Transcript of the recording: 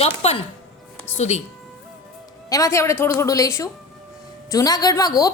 54 સુધી. એમાંથી આપણે થોડું થોડું લઈશું. જૂનાગઢમાં ગોપ.